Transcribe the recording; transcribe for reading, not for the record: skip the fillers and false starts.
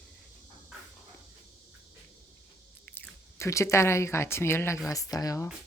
둘째 딸아이가 아침에 연락이 왔어요.